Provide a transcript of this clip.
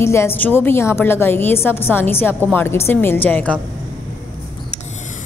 Less जो भी यहाँ पर लगाई गई है सब आसानी से आपको मार्केट से मिल जाएगा।